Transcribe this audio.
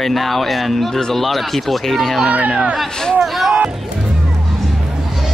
Right now, and there's a lot of people hating him right now.